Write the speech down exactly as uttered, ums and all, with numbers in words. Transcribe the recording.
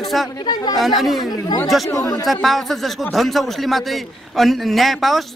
अनि जसको चाहिँ पावर छ, जसको धन छ, उसले मात्रै न्याय पाओस्।